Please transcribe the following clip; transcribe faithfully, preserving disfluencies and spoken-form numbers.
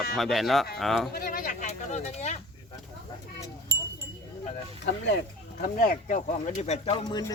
หอยแบนเนาะเอา ไม่ได้ว่าอยากขายกระโดดกันเนี้ย คำแรกคำแรกเจ้าของก็จะไปเจ้ามือ